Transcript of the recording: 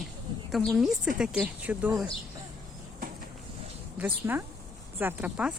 Тому місце таке чудове. Весна, завтра Пасха.